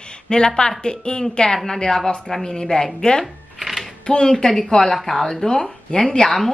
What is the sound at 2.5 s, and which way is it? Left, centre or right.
Speech, left.